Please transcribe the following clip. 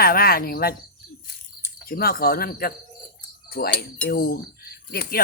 มานี่ว่าสิมาขอนำจักถ้วยไปหุงเรียกกิน.